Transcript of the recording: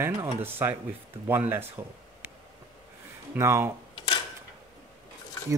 On the side with one less hole. Now, you